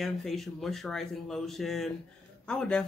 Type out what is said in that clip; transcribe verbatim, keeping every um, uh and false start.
Facial Moisturizing Lotion. I would definitely